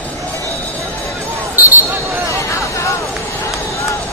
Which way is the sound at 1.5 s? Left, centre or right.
Right.